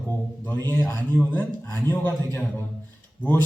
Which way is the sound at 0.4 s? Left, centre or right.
Left.